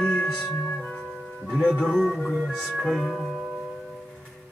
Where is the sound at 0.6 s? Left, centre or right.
Centre.